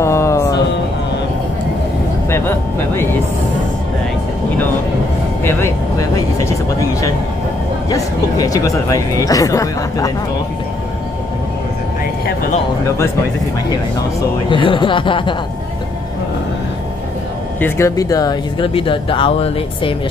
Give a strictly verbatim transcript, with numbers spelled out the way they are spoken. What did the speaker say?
So um, whoever whoever it is, like you know, whoever whoever is actually supporting Ishan, just hope he actually goes on the right way. Just not going on to Lentor. I have a lot of nervous noises in my head right now, so yeah. He's gonna be the he's gonna be the the hour late same.